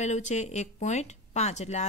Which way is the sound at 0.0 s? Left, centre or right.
Left.